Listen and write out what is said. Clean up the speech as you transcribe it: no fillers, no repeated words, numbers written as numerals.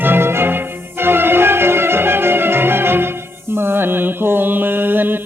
มั่นคงเหมือน